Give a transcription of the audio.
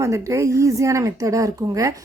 வந்துட்டு ஈஸியான மெத்தடாக இருக்குங்க.